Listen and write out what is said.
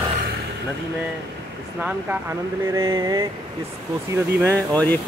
नदी में स्नान का आनंद ले रहे हैं इस कोसी नदी में। और ये।